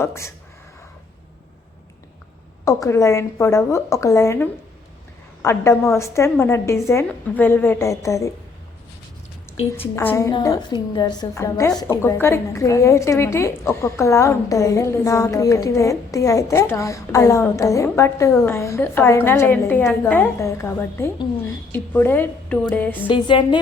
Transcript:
ఒక లైన్ పొడవు, ఒక లైన్ అడ్డము వస్తే మన డిజైన్ వెల్వేట్ అవుతుంది. ఈ చిన్న చిన్న ఫింగర్స్ అంటే ఒక్కొక్కరి క్రియేటివిటీ ఒక్కొక్కలా ఉంటుంది. నా క్రియేటివిటీ అయితే అలా ఉంటుంది. బట్ ఫైనల్ ఏంటి అంటే ఉంటాయి కాబట్టి ఇప్పుడే 2 డేస్ డిజైన్ని.